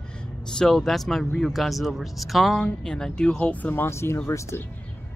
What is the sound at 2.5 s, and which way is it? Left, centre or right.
Speech, centre.